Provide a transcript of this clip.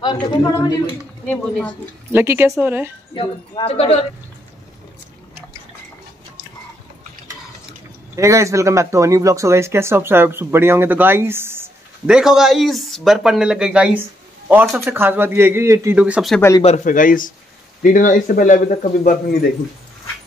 Lucky कैसा हो रहा है? Hey guys, welcome back to new blog. So guys, कैसे हो आप सब? बढ़िया होंगे। तो गाइस देखो गाइस, बर्फ पड़ने लग गई गाइस। और सबसे खास बात यह है कि ये टीटो की सबसे पहली बर्फ है गाइस। टीटो ने इससे पहले अभी तक कभी बर्फ नहीं देखी।